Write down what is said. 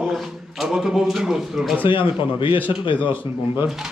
Albo to było w drugą stronę. Oceniamy panowie. I jeszcze tutaj zobacz ten bomber.